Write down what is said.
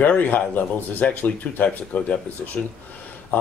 Very high levels, there's actually two types of codeposition.